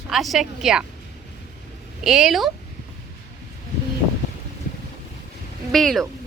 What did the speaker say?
ಅಶಕ್ಯ. ಏಳು ಬೀಳು.